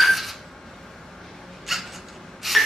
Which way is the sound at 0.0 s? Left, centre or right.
Centre.